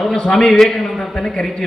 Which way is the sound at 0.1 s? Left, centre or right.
Left.